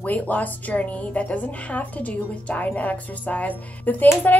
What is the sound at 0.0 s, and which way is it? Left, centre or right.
A woman's voice, left.